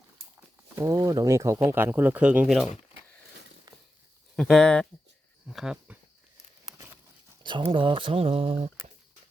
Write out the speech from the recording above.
โอ้ดอกนี้เขาโครงการคนละครึ่งพี่น้อง ครับ สองดอกสองดอก